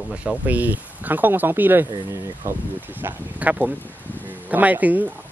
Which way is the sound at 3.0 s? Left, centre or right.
Right.